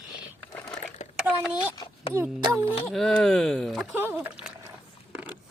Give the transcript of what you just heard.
ตัวนี้อยู่ตรงนี้ เออ โอเค